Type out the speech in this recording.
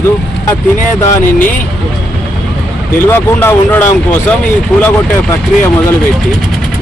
తినేదానిని తెలియకుండా ఉండడం కోసం ఈ కూలగొట్టే ప్రక్రియ మొదలుపెట్టి.